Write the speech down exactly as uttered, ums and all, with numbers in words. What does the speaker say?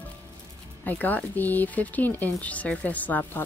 I got the fifteen inch Surface laptop.